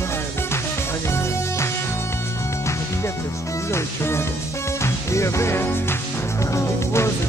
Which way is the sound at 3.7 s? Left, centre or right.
Left.